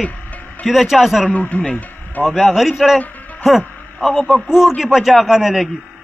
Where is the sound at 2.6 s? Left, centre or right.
Centre.